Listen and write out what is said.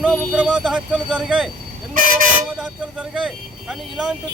ఎన్నో ఉగ్రవాద హత్యలు జరిగాయి, ఎన్నో ఉగ్రవాద హత్యలు జరిగాయి. కానీ ఇలాంటి